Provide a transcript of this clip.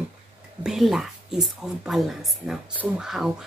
Bella is off balance now. Somehow.